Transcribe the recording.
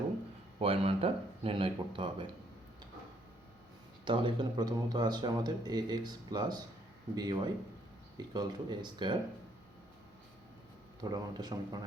এবং ওয়াইয়ের মানটা নির্ণয় করতে হবে। তাহলে এখানে প্রথমত আছে আমাদের a x plus b y equal to a square, ধরলাম এটা সমীকরণ।